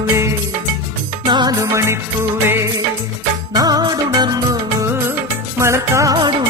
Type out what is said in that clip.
നാലുമണിപ്പൂവേ നാടുണർന്നു മലർക്കാടു.